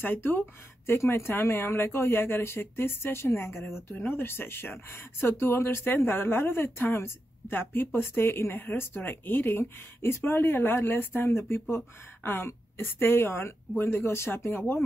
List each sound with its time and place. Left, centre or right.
0.0 s speech: left
0.9 s speech: left
3.9 s a woman's voice: left